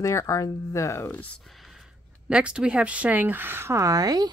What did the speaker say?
There are those. Next we have Shanghai.